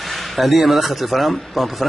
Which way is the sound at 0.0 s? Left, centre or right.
Centre.